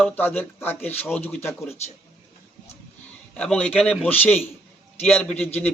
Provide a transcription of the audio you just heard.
তাকে সহযোগিতা করেছে এবং এখানে বসেই টিআরবিটির যিনি